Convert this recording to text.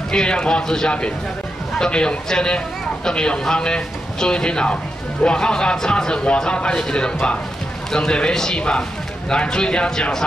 月亮花枝虾饼，当去用煎的，当去用烘的，注意听好，外口共炒成外炒，歹是一个200，两个买400，来注意听，正。